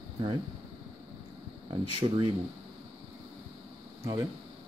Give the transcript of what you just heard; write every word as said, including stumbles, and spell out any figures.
Right? And it should reboot. Okay.